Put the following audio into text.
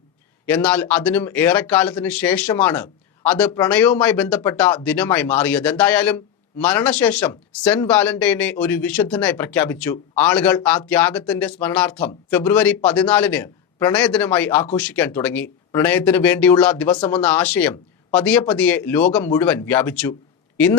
എന്നാൽ അതിനും ഏറെക്കാലത്തിന് ശേഷമാണ് അത് പ്രണയവുമായി ബന്ധപ്പെട്ട ദിനമായി മാറിയത്. എന്തായാലും മരണശേഷം സെന്റ് വാലന്റൈനെ ഒരു വിശുദ്ധനായി പ്രഖ്യാപിച്ചു. ആളുകൾ ആ ത്യാഗത്തിന്റെ സ്മരണാർത്ഥം ഫെബ്രുവരി 14-ന് പ്രണയദിനമായി ആഘോഷിക്കാൻ തുടങ്ങി. പ്രണയത്തിന് വേണ്ടിയുള്ള ദിവസമെന്ന ആശയം പതിയെ പതിയെ ലോകം മുഴുവൻ വ്യാപിച്ചു. ഇന്ന്.